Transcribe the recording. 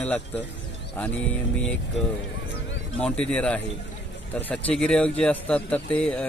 लागतं आणि मी एक माउंटेनियर आहे. तर सच्चे गिर्यारोहक जे असतात तर ते.